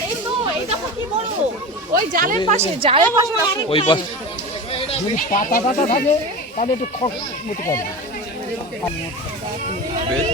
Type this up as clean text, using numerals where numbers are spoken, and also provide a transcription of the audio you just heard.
এই তো, এই দেখো কি বড়, ওই জালের পাশে, জালের পাশে। ওই পাশ। যদি পাতা টাতা থাকে তাহলে একটু খস মতো করবে। বেশ।